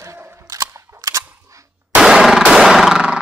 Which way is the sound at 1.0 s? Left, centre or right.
Right.